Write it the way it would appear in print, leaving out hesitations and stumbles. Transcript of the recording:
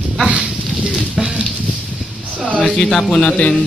Nakita po natin.